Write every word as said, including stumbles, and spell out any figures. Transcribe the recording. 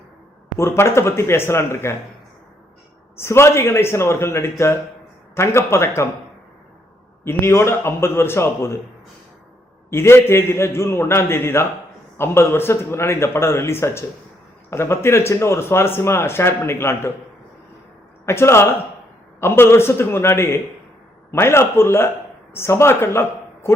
ஒரு படத்தை பற்றி பேசலான் இருக்கேன். சிவாஜி கணேசன் அவர்கள் நடித்த தங்கப்பதக்கம் இன்னியோட ஐம்பது வருஷம் ஆக போகுது. இதே தேதியில் ஜூன் ஒன்றாம் தேதி தான் ஐம்பது வருஷத்துக்கு முன்னாடி இந்த படம் ரிலீஸ் ஆச்சு. அதை பற்றின சின்ன ஒரு சுவாரஸ்யமாக ஷேர் பண்ணிக்கலான்ட்டு. ஆக்சுவலாக ஐம்பது வருஷத்துக்கு முன்னாடி மயிலாப்பூரில் சபாக்கள்லாம்.